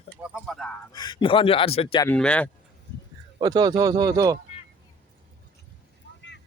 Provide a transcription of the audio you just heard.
บ่ธรรมดาเนาะ นอนอยู่อัศจรรย์แหม โอ้โธ่ โธ่ โธ่ โธ่